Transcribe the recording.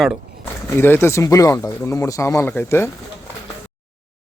ఇదైతే సింపుల్గా ఉంటుంది 2-3 సామాన్లకైతే.